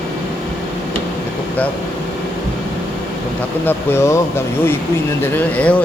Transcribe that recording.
이렇게 똑딱. 그럼 다 끝났고요. 그 다음에 요 입구 있는 데를 에어.